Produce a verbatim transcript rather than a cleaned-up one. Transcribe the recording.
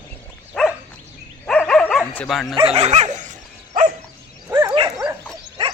त्यांचे भांडणं चालू आहे.